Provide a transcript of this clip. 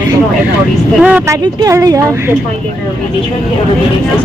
À, bà đi tiền rồi.